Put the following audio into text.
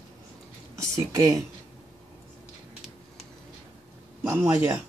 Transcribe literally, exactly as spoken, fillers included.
Así que vamos allá.